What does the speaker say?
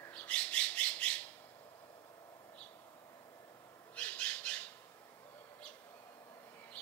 (no speech)